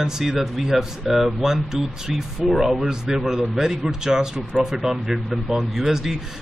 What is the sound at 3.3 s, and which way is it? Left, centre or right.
A man's voice, right.